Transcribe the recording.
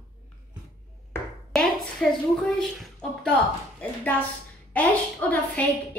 Jetzt versuche ich, ob das echt oder fake.